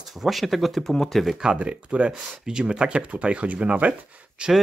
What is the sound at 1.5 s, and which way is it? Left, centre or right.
Speech, right.